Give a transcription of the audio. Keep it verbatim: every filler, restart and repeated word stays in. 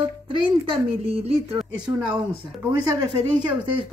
treinta mililitros es una onza. Con esa referencia ustedes